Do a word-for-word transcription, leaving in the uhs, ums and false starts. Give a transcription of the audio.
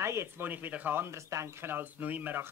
Jetzt, wo ich wieder anders denken kann als nur immer an.